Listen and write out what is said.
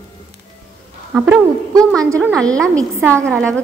அப்புறம் உப்பும் மஞ்சளும் நல்லா மிக்ஸ் ஆகிற அளவுக்கு.